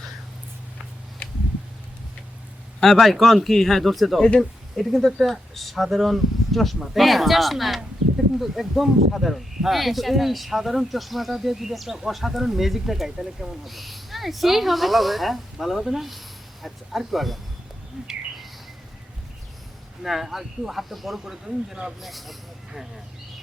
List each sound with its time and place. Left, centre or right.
2.8 s speech: centre
18.0 s bird: right
20.0 s speech: centre